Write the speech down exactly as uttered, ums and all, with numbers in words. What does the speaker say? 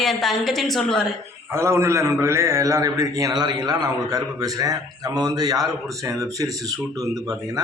என் தங்கச்சின்னு சொல்லுவார். அதெல்லாம் ஒன்றும் இல்லை நண்பர்களே. எல்லாரும் எப்படி இருக்கீங்க? நல்லா இருக்கீங்களா? நான் உங்களுக்கு கருப்பு பேசுகிறேன். நம்ம வந்து யார் புருஷன் web series shoot வந்து பார்த்தீங்கன்னா.